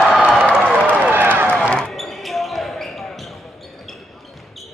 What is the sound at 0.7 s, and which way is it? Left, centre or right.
Run, right.